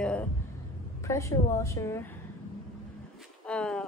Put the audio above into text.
Pressure washer.